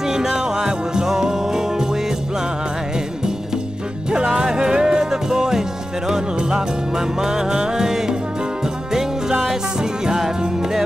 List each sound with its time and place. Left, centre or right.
0.0 s music: centre
4.1 s music: right
9.8 s music: centre